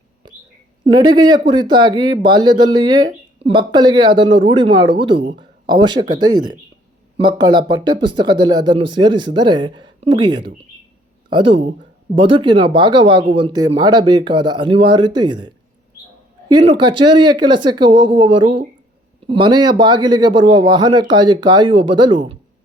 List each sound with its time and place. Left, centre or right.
0.9 s speech: centre